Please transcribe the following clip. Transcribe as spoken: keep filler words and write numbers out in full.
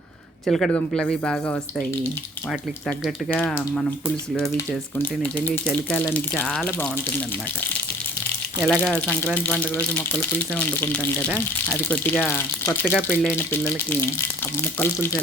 చిలకడ దుంపలు అవి బాగా వస్తాయి. వాటికి తగ్గట్టుగా మనం పులుసులు అవి చేసుకుంటే నిజంగా ఈ చలికాలానికి చాలా బాగుంటుందన్నమాట. ఎలాగా సంక్రాంతి పండుగ రోజు ముక్కల పులుసే వండుకుంటాం కదా, అది కొద్దిగా కొత్తగా పెళ్ళైన పిల్లలకి ఆ ముక్కల పులుసు.